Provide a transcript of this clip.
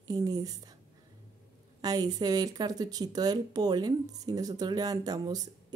En esta. Ahí se ve el cartuchito del polen. Si nosotros levantamos